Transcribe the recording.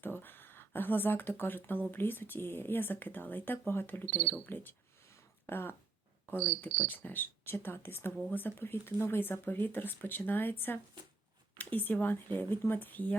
Глаза, як то кажуть, на лоб лізуть, і я закидала. І так багато людей роблять. Коли ти почнеш читати з Нового Заповіту, Новий Заповіт розпочинається із Євангелія від Матфія.